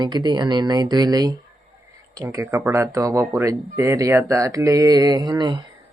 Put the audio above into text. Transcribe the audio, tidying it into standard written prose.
કીધી અને નહીં ધોઈ લઈ, કેમ કે કપડાં તો બપોરે જ પહેર્યા હતા એટલે હેને.